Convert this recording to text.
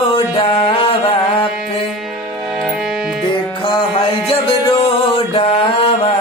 रोडावा पे देखा है जब रोडावा।